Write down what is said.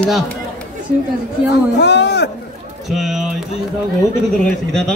지금까지 귀여워요. 좋아요. 이제 인사하고 끝내도록 하겠습니다.